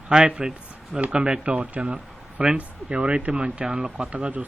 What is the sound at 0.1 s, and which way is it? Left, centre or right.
A man's voice, centre.